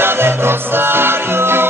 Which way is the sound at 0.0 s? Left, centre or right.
Right.